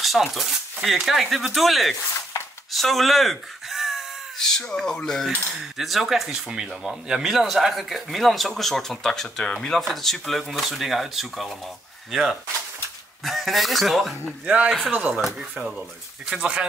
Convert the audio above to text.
Interessant hoor. Hier, kijk, dit bedoel ik. Zo leuk. Zo leuk. Dit is ook echt iets voor Milan, man. Ja, Milan is ook een soort van taxateur. Milan vindt het superleuk om dat soort dingen uit te zoeken allemaal. Ja. Nee, is toch? Ja, ik vind dat wel leuk. Ik vind dat wel leuk. Ik vind het wel geinig.